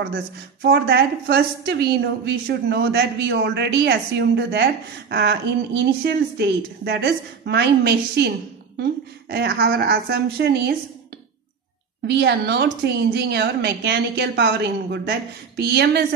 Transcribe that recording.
This. For that, first we should know that we already assumed that in initial state, that is my machine, our assumption is we are not changing our mechanical power input, that PMSI.